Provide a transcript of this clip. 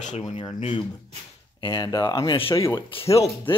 Especially when you're a noob. And I'm going to show you what killed this.